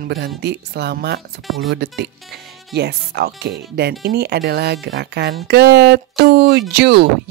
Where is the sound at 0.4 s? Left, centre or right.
Right.